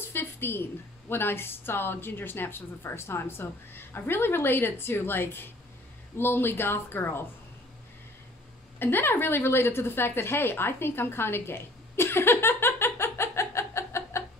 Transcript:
15 when I saw Ginger Snaps for the first time, so I really related to, like, lonely goth girl. And then I really related to the fact that, hey, I think I'm kind of gay.